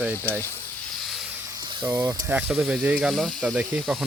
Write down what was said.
এইটাই তো একটা তো বেজেই গেল, তা দেখি কখন।